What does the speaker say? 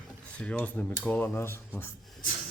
Серйозний Микола наш.